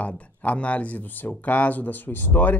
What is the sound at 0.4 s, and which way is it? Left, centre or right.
Speech, left.